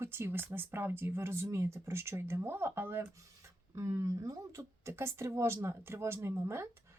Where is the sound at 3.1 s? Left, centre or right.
Right.